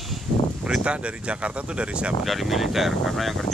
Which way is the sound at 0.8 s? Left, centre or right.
Right.